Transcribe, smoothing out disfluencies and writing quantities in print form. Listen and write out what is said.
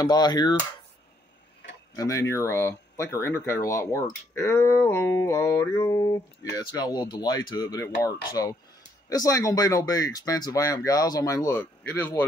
By here, and then your I think our indicator light works. Hello, audio. Yeah, it's got a little delay to it, but it works. So this ain't gonna be no big expensive amp, guys. I mean, look, it is what